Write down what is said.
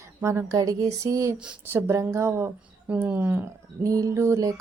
మనం కడిగేసి శుభ్రంగా నీళ్ళు.